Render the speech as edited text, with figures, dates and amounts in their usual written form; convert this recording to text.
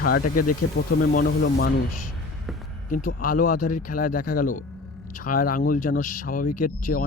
ছায়াটাকে দেখে প্রথমে মনে হলো মানুষ, কিন্তু আলো আঁধারির খেলায় দেখা গেল ছায়ার আঙুল যেন স্বাভাবিকের চেয়ে।